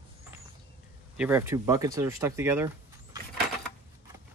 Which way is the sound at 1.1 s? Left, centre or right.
Centre.